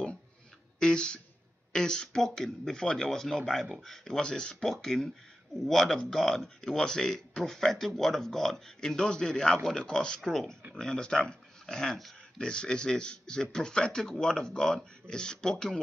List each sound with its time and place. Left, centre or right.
0.7 s speech: centre